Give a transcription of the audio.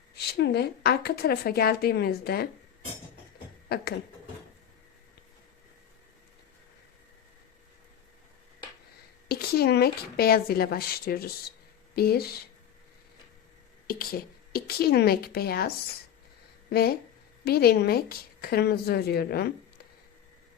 Şimdi arka tarafa geldiğimizde bakın 2 ilmek beyaz ile başlıyoruz. 1 2 2 ilmek beyaz ve 1 ilmek kırmızı örüyorum.